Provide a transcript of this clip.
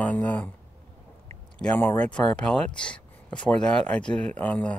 On the Yamo Redfyre pellets. Before that, I did it on the